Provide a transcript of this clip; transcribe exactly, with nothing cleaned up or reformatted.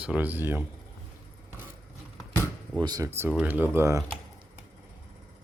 Роз'єм. Ось як це виглядає.